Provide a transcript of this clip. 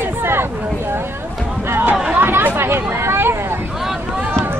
If I hit left.